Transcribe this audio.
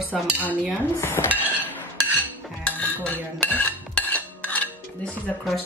Some onions and coriander. This is a crushed